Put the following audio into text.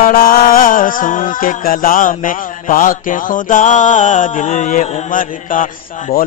बड़ा। सुन के कलाम पाक खुदा दिल ये उमर का बोल।